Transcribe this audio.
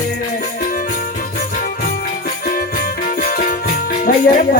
Mayyur.